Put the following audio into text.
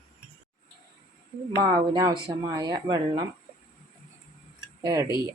മാവിനാവശ്യമായ വെള്ളം ആഡ് ചെയ്യുക.